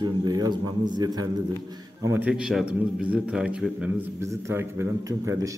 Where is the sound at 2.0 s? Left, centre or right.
Centre.